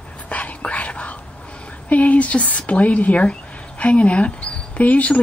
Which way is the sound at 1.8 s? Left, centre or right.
Left.